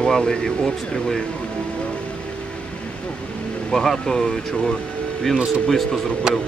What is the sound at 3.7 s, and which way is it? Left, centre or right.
Speech, centre.